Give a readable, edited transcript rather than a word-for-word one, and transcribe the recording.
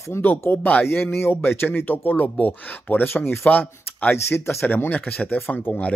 Fundo Koba Yeni Obecheni Tokolobo. Por eso en Ifá hay ciertas ceremonias que se tefan con